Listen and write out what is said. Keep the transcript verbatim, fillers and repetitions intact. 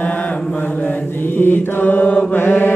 मल जी तो।